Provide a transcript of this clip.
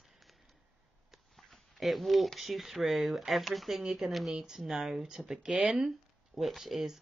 It walks you through everything you're going to need to know to begin, which is